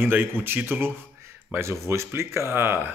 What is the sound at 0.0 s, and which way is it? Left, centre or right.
A man's voice, right.